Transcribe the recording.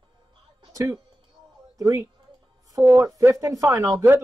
2, 3, 4, fifth and final. Good